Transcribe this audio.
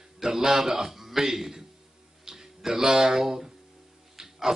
The Lord have made. The Lord.